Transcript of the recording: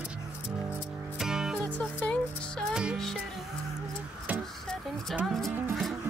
Little things I should have said and done.